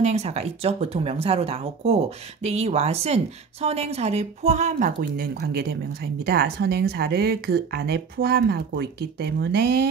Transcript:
선행사가 있죠. 보통 명사로 나오고, 근데 이 what은 선행사를 포함하고 있는 관계대명사입니다. 선행사를 그 안에 포함하고 있기 때문에.